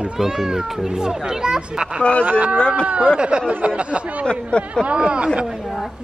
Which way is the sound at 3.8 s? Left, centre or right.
Right.